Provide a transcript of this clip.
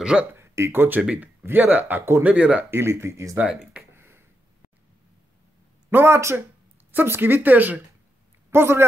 Držat i ko će bit vjera, a ko nevjera ili ti izdajnik. Novače, srpski viteže, pozdravljam.